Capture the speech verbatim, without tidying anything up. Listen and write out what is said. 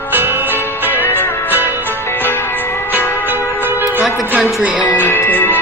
I like the country element too.